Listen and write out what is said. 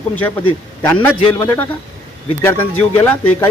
हुकुमशाही पद्धती, त्यांना जेलमध्ये टाका. विद्यार्थ्यांचा जीव गेला ते काही.